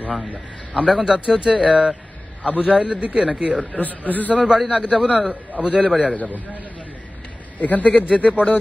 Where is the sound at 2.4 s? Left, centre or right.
Left.